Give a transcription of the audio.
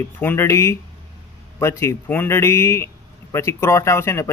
ફૂંડડી, પછી ફૂંડડી, પછી ક્રોસ આવશે ને.